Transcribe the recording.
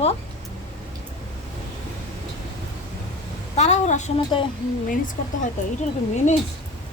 তাড়াহুড়ার সময় তো ম্যানেজ করতে হয়, তো এটা ম্যানেজ।